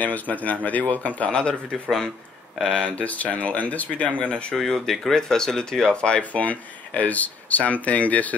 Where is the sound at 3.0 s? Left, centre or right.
Left.